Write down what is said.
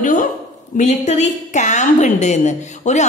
ഒരു military camp ഉണ്ട് എന്ന്, ഒരു.